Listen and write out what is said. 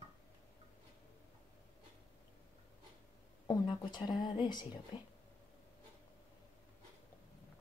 Una cucharada de sirope.